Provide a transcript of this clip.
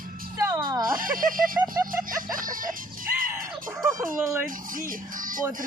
Сьома! Молодці!